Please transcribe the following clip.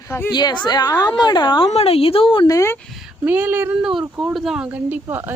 S, ஆமாடா ஆமாடா, ஏதோ ஒன்று மேலேருந்து ஒரு கோடு தான் கண்டிப்பாக.